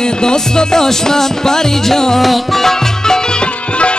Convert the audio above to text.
دوست و دشمن پری جان.